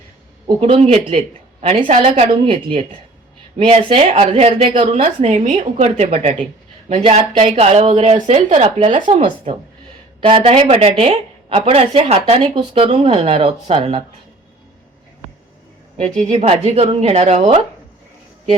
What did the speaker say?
उकडून घेतलेत आणि सालं काढून घेतली आहेत. मी असे अर्धे अर्धे करूनच नेहमी उकडते बटाटे, म्हणजे आत काही काळं वगैरे असेल तर आपल्याला समजतं. तर आता हे बटाटे आपण असे हाताने कुस्करून घालणार आहोत सारणात. याची जी भाजी करून घेणार आहोत ती.